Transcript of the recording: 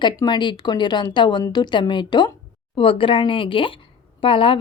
Cut ಮಾಡಿ ಇಟ್ಕೊಂಡಿರೋಂಥ ಒಂದು tomato, ಒಗ್ಗರಣೆಗೆ ಪಲಾವ್.